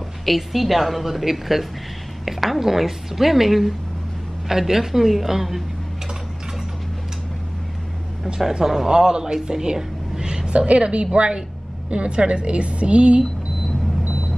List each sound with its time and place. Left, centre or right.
0.2 s a woman's voice: centre
8.5 s a woman's voice: centre; by 13.2 s right